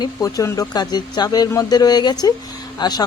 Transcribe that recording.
প্রচণ্ড কাজের চাপের মধ্যে রয়ে গেছি। আর।